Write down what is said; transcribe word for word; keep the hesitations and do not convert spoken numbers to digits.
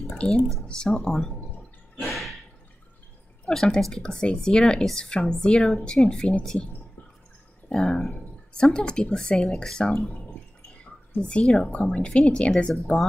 And so on. Or sometimes people say zero is from zero to infinity. Uh, sometimes people say like so, zero comma infinity, and there's a bar.